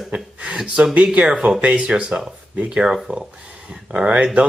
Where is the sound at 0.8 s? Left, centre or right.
Right.